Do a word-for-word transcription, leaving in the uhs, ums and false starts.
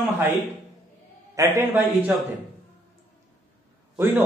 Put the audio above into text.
Height attained by each of them. We know.